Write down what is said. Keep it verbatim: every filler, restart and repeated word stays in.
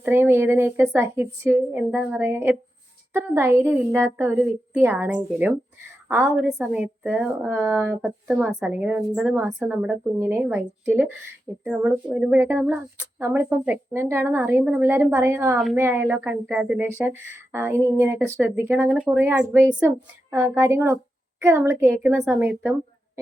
അത്രയും വേദനയൊക്കെ സഹിച്ച്, എന്താ പറയുക, എത്ര ധൈര്യമില്ലാത്ത ഒരു വ്യക്തിയാണെങ്കിലും ആ ഒരു സമയത്ത് പത്ത് മാസം അല്ലെങ്കിൽ ഒൻപത് മാസം നമ്മുടെ കുഞ്ഞിനെ വയറ്റിൽ ഇട്ട് നമ്മൾ വരുമ്പോഴൊക്കെ നമ്മൾ നമ്മളിപ്പം പ്രഗ്നന്റ് ആണെന്ന് അറിയുമ്പോൾ നമ്മളെല്ലാവരും പറയും, ആ അമ്മയായല്ലോ, കൺഗ്രാജുലേഷൻ, ഇനി ഇങ്ങനെയൊക്കെ ശ്രദ്ധിക്കണം, അങ്ങനെ കുറേ അഡ്വൈസും കാര്യങ്ങളൊക്കെ നമ്മൾ കേൾക്കുന്ന സമയത്തും.